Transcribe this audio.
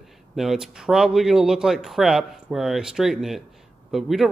Now it's probably going to look like crap where I straighten it, but we don't